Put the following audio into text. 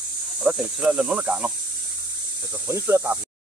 把它整起来，弄了干了，这是荤素要搭配。